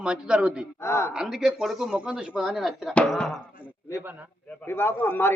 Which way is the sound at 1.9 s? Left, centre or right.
Centre.